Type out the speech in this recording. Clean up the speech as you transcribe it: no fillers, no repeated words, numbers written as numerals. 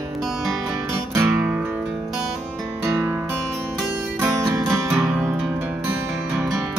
(no speech)